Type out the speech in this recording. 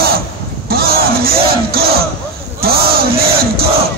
Павленко! Павленко!